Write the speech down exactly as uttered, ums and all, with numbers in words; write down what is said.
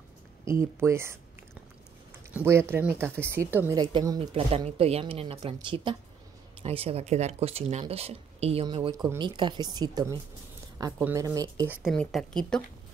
Y pues voy a traer mi cafecito. Mira, ahí tengo mi platanito ya, miren la planchita. Ahí se va a quedar cocinándose. Y yo me voy con mi cafecito, miren, a comerme este mi taquito.